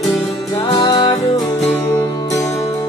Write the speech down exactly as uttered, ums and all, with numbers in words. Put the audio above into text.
Nadu.